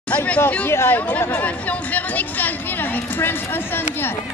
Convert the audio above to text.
Ah, il part bien. Ah, il est parti. Préparation Véronique Salville avec French Osanga.